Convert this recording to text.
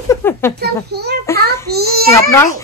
Come here, Poppy. Ngọc nói.